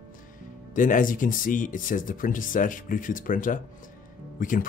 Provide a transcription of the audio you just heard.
Then as you can see, it says the printer searched Bluetooth printer. We can